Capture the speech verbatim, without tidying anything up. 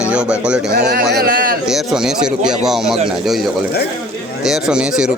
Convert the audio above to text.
જો ભાઈ, ક્વોલિટી મોળો માલ, તેરસો ને એંસી રૂપિયા ભાવ મગના. જોઈ લો ક્વોલિટી, તેરસો ને એંસી રૂપિયા.